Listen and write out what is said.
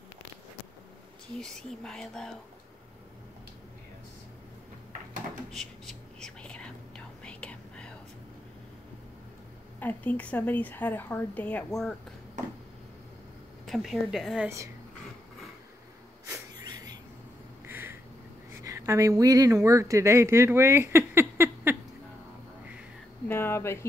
Do you see Milo? Yes. Shh, shh, he's waking up. Don't make him move. I think somebody's had a hard day at work compared to us. I mean, we didn't work today, did we? Nah, bro. No, but he.